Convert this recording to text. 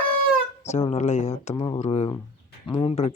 சேவல் நல்லா ஏத்தமாக ஒரு 3.5.